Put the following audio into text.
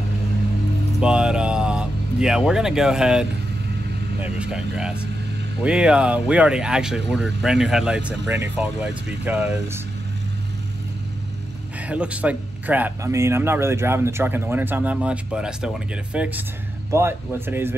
But yeah, we're gonna go ahead. Neighbor's cutting grass. We already actually ordered brand new headlights and brand new fog lights because it looks like crap. I mean, I'm not really driving the truck in the wintertime that much, but I still want to get it fixed. But what today's